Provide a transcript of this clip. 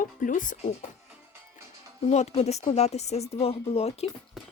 Плюс УК. Лот буде складатися з двох блоків.